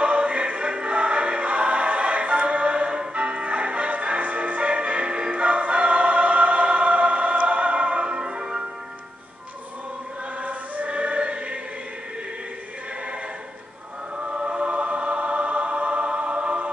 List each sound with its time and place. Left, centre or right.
0.0 s choir: right
5.3 s music: right
8.2 s music: right
10.4 s music: right
14.1 s choir: right
14.5 s music: right